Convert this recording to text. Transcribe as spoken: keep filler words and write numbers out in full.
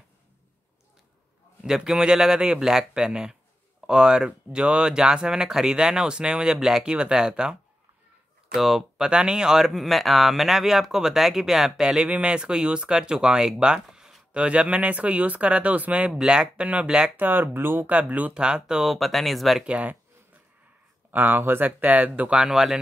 जबकि मुझे लगा था ये ब्लैक पेन है। और जो जहाँ से मैंने ख़रीदा है ना उसने मुझे ब्लैक ही बताया था, तो पता नहीं। और मैं आ, मैंने अभी आपको बताया कि पहले भी मैं इसको यूज़ कर चुका हूँ एक बार। तो जब मैंने इसको यूज़ करा था उसमें ब्लैक पेन में ब्लैक था और ब्लू का ब्लू था, तो पता नहीं इस बार क्या है। आ, हो सकता है दुकान वाले।